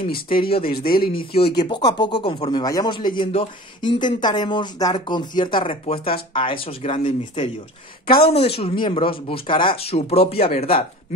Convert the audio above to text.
Misterio desde el inicio y que poco a poco, conforme vayamos leyendo, intentaremos dar con ciertas respuestas a esos grandes misterios. Cada uno de sus miembros buscará su propia verdad.